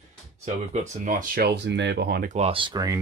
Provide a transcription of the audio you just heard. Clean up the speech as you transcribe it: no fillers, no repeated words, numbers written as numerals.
So we've got some nice shelves in there behind a glass screen.